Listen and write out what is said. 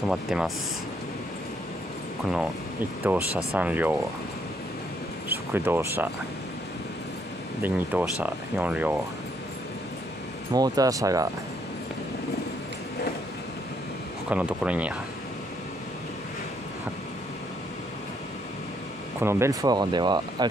止まってます。この一等車3両、食堂車で2等車4両、モーター車が他のところに。このベルフォールでは。